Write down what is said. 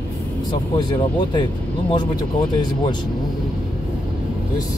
В совхозе работает. Ну, может быть, у кого-то есть больше. Ну, то есть.